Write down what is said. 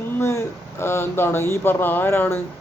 ഇന്ന് എന്താണ് ഈ പറഞ്ഞ ആരാണ്?